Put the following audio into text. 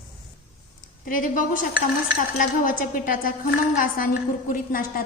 तर इथे बघू शकता, मस्त आपला गव्हाच्या पिठाचा खमंग असा आणि कुरकुरीत नाश्ता.